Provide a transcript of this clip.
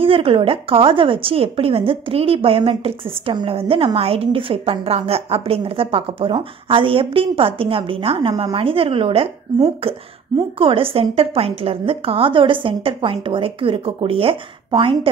மனிதர்களோட காதை வச்சு எப்படி வந்து 3D biometric சிஸ்டமில் வந்து நம்ம ஐடென்டிஃபை பண்ணுறாங்க அப்படிங்கிறத பார்க்க போகிறோம். அது எப்படின்னு பார்த்தீங்க அப்படின்னா, நம்ம மனிதர்களோட மூக்கோட சென்டர் பாயிண்ட்லேருந்து காதோட சென்டர் பாயிண்ட் வரைக்கும் இருக்கக்கூடிய பாயிண்ட்டை.